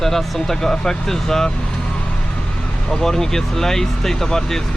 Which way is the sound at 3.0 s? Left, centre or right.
Centre.